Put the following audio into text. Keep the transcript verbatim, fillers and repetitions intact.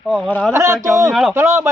ઓહો, રાવણ કોઈ કહેવું નહીં, હાલો. ચલો.